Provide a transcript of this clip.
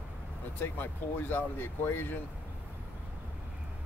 I'm going to take my pulleys out of the equation.